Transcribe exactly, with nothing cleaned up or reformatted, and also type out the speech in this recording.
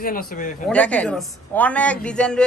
দেখেন, অনেক ডিজাইন।